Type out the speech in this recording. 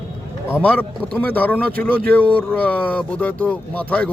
আমার প্রথমে ধারণা ছিল যে ওর বোধহয় তো মাথায়।